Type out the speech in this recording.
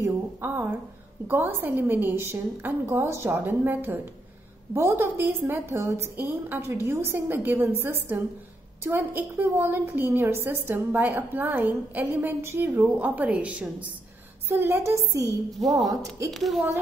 Are Gauss elimination and Gauss-Jordan method. Both of these methods aim at reducing the given system to an equivalent linear system by applying elementary row operations. So let us see what equivalent